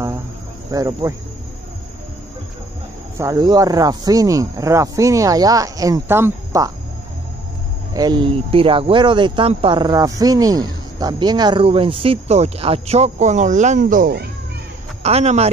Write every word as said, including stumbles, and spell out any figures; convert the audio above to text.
Pero pues, saludo a Rafini, Rafini allá en Tampa. El piragüero de Tampa, Rafini. También a Rubencito, a Choco en Orlando. Ana María.